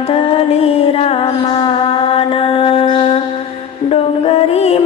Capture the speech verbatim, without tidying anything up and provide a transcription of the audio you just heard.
बांधली रामान. डोंगरी.